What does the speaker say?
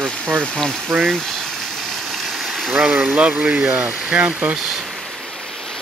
It's part of Palm Springs. Rather lovely campus.